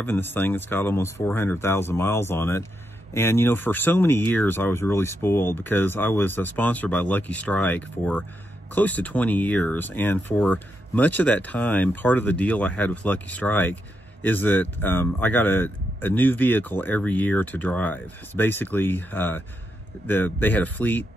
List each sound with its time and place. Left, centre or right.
0.0 s speech: centre